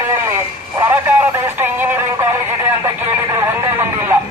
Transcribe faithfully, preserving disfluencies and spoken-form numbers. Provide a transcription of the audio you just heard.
ಸರಕಾರದ ಎಷ್ಟು engineering college ಇದೆ ಅಂತ ಕೇಳಿದ್ರೆ ಒಂದೇ ಒಂದಿಲ್ಲ.